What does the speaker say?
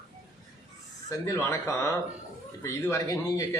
செந்தில் வணக்கம். இப்போ இது வரைக்கும் நீங்கள்